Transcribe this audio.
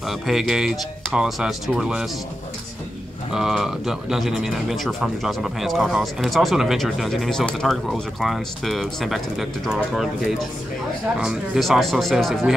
Pay a gauge, call a size 2 or less. Dungeon enemy and adventure from your draws by paying its call cost. And it's also an adventure dungeon enemy, so it's a target for Ozerklines to send back to the deck to draw a card and gauge. This also says if we